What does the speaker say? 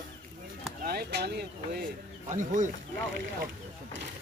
नहीं, पानी होए। पानी होए।